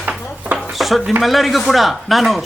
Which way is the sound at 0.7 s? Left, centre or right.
Centre.